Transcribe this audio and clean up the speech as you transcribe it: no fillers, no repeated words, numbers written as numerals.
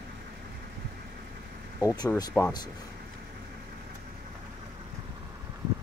Ultra responsive.